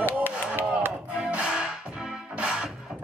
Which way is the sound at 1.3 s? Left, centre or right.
Centre.